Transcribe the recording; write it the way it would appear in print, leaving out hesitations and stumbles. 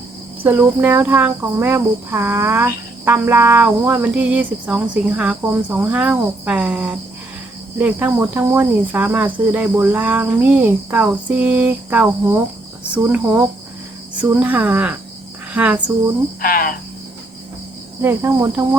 สรุปแนวทางของแม่บุภาตำลาวงวดวันที่ 22 สิงหาคม 2568 เลขทั้งหมดทั้งมวลนี้สามารถซื้อได้บนล่างมี 94 96 06 05 50 ค่ะ เลขทั้งหมดทั้งมวล